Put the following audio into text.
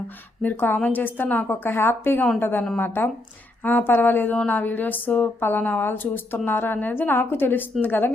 మీరు కామెంట్ చేస్తే నాకు ఒక హ్యాపీగా ఉంటుంది అనమాట. పర్వాలేదు, నా వీడియోస్ పలానా వాళ్ళు చూస్తున్నారు అనేది నాకు తెలుస్తుంది కదా.